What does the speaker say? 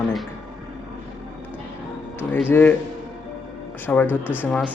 অনেক। তো এই যে সবাই ধরতেছে মাছ।